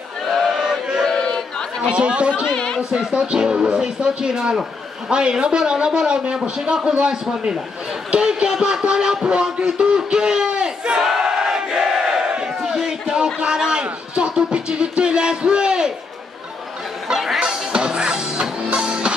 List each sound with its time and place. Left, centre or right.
0.5 s chant: centre
1.0 s a sound: centre
1.8 s speech: right
2.5 s a sound: centre
3.1 s a man's voice: centre
8.1 s music: centre
17.1 s music: centre
17.4 s music: centre